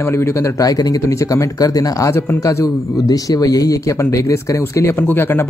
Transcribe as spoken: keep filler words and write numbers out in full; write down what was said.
वाले वीडियो के अंदर ट्राई करेंगे तो नीचे कमेंट कर देना। आज अपन का जो उद्देश्य है वह यही है कि अपन रेग रेस करें। उसके लिए अपन को क्या करना।